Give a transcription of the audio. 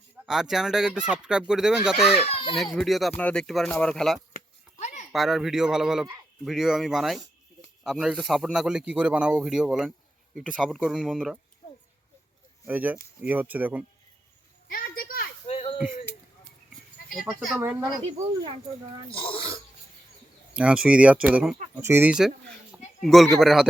আর চ্যানেলটাকে একটু সাবস্ক্রাইব করে দেবেন, যাতে নেক্সট ভিডিওতে আপনারা দেখতে পারেন আবার খেলা, পায়রার ভিডিও, ভালো ভালো ভিডিও আমি বানাই। আপনারা একটু সাপোর্ট না করলে কী করে বানাবো ভিডিও বলেন? একটু সাপোর্ট করুন বন্ধুরা। এই যে ইয়ে হচ্ছে দেখুন। এখন শুয়ে দিয়ে যাচ্ছে দেখুন, শুয়ে দিয়েছে গোলকিপারের হাতে।